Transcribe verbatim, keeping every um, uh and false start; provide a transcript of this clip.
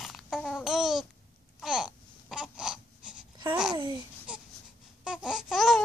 Hi.